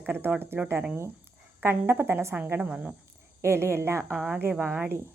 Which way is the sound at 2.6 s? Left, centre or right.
Right.